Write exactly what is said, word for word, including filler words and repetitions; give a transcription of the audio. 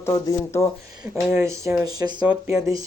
один, то шістсот п'ятдесят.